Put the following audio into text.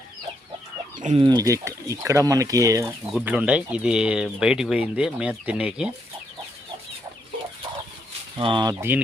ఇక్కడ మనకి గుడ్లు ఉన్నాయి. ఇది బయటికి పోయింది మేత తినేకి. దీనికి.